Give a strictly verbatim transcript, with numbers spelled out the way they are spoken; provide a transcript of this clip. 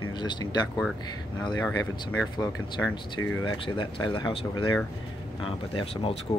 Existing ductwork. Now they are having some airflow concerns to actually that side of the house over there, uh, but they have some old school